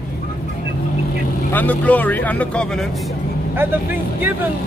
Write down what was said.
And the glory and the covenants. And the things given.